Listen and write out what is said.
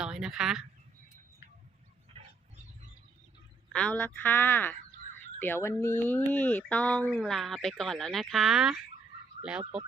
ร้อยนะคะ เอาละค่ะ เดี๋ยววันนี้ต้องลาไปก่อนแล้วนะคะ แล้วพบ